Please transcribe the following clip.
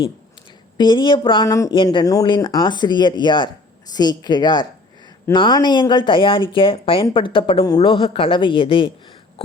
பெரிய புராணம் என்ற நூலின் ஆசிரியர் யார்? சேக்கிழார். நாணயங்கள் தயாரிக்க பயன்படுத்தப்படும் உலோக கலவை எது?